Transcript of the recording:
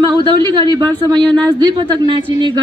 उधौली गरी वर्षमा यो नाच दुई पटक नाचिने।